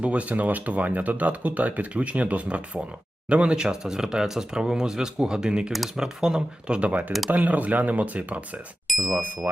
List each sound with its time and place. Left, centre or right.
0.0 s speech: right
7.3 s speech: right
8.9 s ding: centre